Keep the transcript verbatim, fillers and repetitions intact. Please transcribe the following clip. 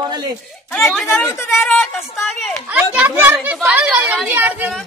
अरे किधर तो दे रहे हो कस्ता के। अरे क्या यार।